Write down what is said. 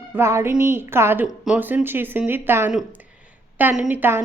వాడిని కాదు, మోసం చేసింది తాను. తనని తాను.